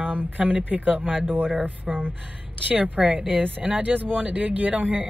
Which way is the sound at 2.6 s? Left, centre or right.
Right.